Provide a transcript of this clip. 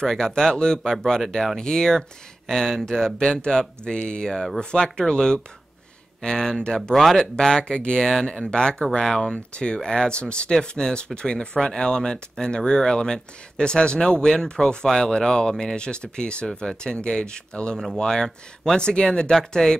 I got that loop, I brought it down here and bent up the reflector loop and brought it back again and back around to add some stiffness between the front element and the rear element. This has no wind profile at all. I mean, it's just a piece of 10 gauge aluminum wire. Once again, the duct tape.